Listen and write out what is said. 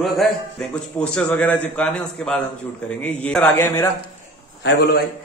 जरूरत है कुछ पोस्टर्स वगैरह चिपकाने, उसके बाद हम शूट करेंगे। ये आ गया है मेरा, हाय बोलो भाई।